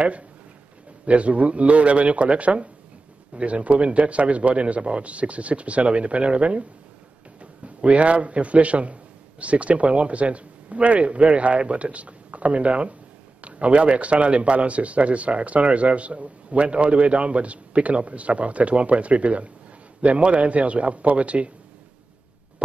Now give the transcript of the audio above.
There's low revenue collection. There's improving debt service burden is about 66% of independent revenue. We have inflation, 16.1%, very, very high, but it's coming down. And we have external imbalances. That is, our external reserves went all the way down, but it's picking up. It's about 31.3 billion. Then more than anything else, we have poverty.